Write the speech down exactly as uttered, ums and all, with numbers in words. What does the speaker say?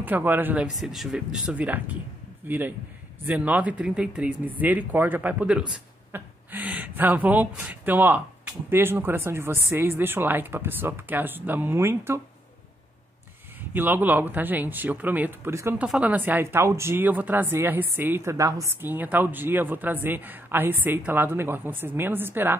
Que agora já deve ser, deixa eu ver, deixa eu virar aqui. Vira aí. dezenove e trinta e três, misericórdia, Pai Poderoso. Tá bom? Então, ó, um beijo no coração de vocês, deixa o like pra pessoa, porque ajuda muito. E logo, logo, tá, gente? Eu prometo. Por isso que eu não tô falando assim, ah, tal dia eu vou trazer a receita da rosquinha, tal dia eu vou trazer a receita lá do negócio. Quando vocês menos esperar,